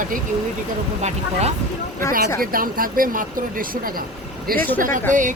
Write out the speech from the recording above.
Batik ইউনিটিকের উপর batik করা। এটা আজকের দাম থাকবে মাত্র 150 টাকা। 150 টাকাতে।